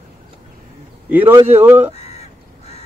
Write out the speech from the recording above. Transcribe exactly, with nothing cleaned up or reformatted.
ఈరోజు.